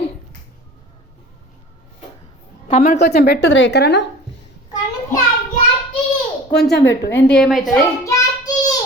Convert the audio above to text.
తమ్మునికి కొంచెం పెట్టుదురా ఎక్కడన్నా, కొంచెం పెట్టు. ఏంది ఏమవుతుంది?